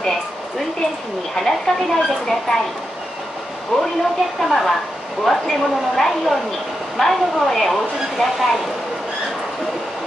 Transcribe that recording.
で運転士に話しかけないでください。お降りのお客様はお忘れ物のないように前の方へお移りください。